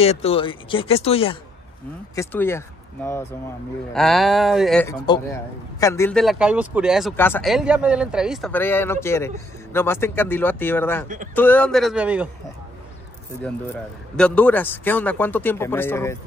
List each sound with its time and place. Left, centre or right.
0.0 s speech: left
2.1 s a man's voice: centre
5.0 s a man's voice: centre
14.1 s a man's voice: centre